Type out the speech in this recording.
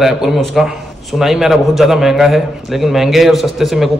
रायपुर में उसका। सुनाई मेरा बहुत ज़्यादा महंगा है, लेकिन महंगे और सस्ते से मेरे को।